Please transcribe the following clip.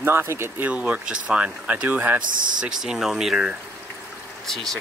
No, I think it'll work just fine. I do have 16mm T6.